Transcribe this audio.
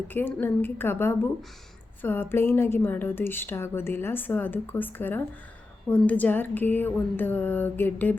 ನನಗೆ ಕಬಾಬು ಪ್ಲೈನಾಗಿ ಮಾಡೋದು ಇಷ್ಟ ಆಗೋದಿಲ್ಲ. ಸೊ ಅದಕ್ಕೋಸ್ಕರ ಒಂದು ಜಾರ್ಗೆ ಒಂದು ಗೆಡ್ಡೆ.